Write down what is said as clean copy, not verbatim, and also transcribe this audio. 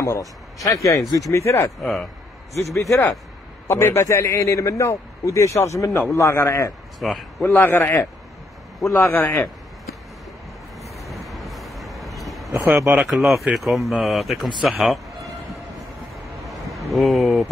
عمروش شحال كاين؟ زوج مترات. زوج مترات طبيبه تاع العينين منا و décharge منا، والله غير عيب. صح. والله غير عيب، والله غير عيب. أخويا بارك الله فيكم، يعطيكم الصحة.